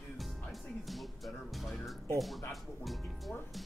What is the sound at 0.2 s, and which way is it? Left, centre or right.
Music, centre.